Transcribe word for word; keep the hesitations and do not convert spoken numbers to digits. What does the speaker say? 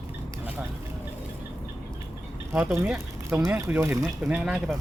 แล้วก็ พอตรงเนี้ย ตรงเนี้ยคุณโยเห็นเนี่ยตรงเนี้ยน่าจะ